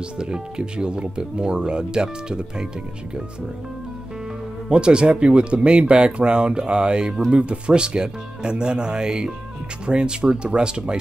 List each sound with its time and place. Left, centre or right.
0.2 s speech: centre
4.6 s speech: centre